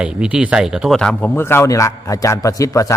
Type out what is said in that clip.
วิธีใช้ก็โทรถามผมคือเก่านี่ละ อาจารย์ประสิทธิ์ประสาท